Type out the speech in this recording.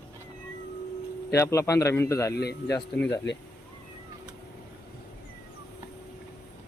ते आपला 15 मिनटं झाले, जास्त नाही झाले.